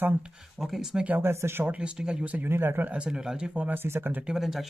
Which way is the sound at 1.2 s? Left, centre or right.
Right.